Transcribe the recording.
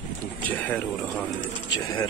जहर हो रहा है, जहर।